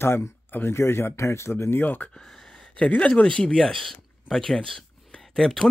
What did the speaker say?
Time I was in Jersey, my parents lived in New York. So if you guys go to CVS, by chance, they have